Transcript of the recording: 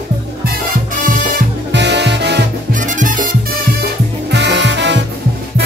(no speech)